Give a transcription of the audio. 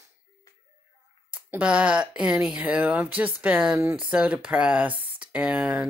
But anywho, I've just been so depressed, and